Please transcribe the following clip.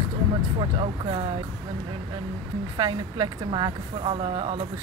Om het fort ook een fijne plek te maken voor alle.